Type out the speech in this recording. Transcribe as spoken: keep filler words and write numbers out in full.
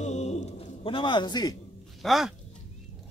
Una más, así. ¿Ah?